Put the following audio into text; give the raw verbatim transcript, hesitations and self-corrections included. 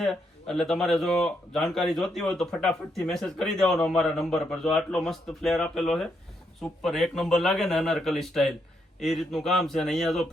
એટલે તમારે જો જાણકારી જોતી હોય તો ફટાફટથી મેસેજ કરી દેવાનો અમારા નંબર પર. જો આટલો મસ્ત ફ્લેર આપેલો છે, સુપર એક નંબર લાગે ને અનારકલી સ્ટાઇલ, એ રીતનું કામ છે. અને અહીંયા જો.